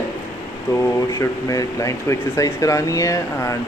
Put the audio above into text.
तो शिफ्ट में क्लाइंट्स को एक्सरसाइज करानी है एंड।